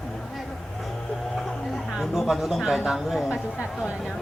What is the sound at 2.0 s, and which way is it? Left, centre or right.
Speech, centre.